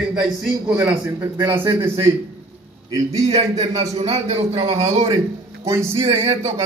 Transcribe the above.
35 de la CTC. El Día Internacional de los Trabajadores coincide en esta ocasión.